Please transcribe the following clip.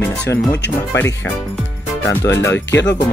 Iluminación mucho más pareja, tanto del lado izquierdo como